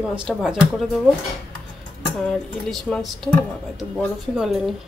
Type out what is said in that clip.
মাছটা ভাজা করে দেবো। আর ইলিশ মাছটা বাবা তো বরফই গলেনি।